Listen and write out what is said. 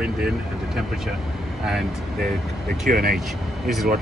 Wind in and the temperature and the QNH. This is what